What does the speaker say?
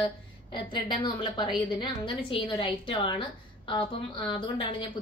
Thread എന്ന് നമ്മൾ പറയുന്നതിന് അങ്ങനെ ചെയ്യുന്ന ഒരു ഐറ്റം ആണ്. അപ്പം അതുകൊണ്ടാണ് ഞാൻ.